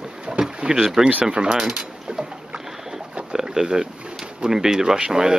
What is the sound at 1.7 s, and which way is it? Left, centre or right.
Boat, right.